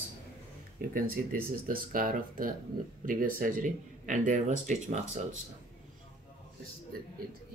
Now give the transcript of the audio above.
You can see this is the scar of the previous surgery, and there were stitch marks also.